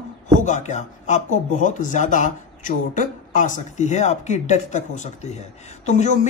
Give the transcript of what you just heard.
होगा क्या, आपको बहुत ज्यादा चोट आ सकती है, आपकी डेथ तक हो सकती है। तो मुझे उम्मीद।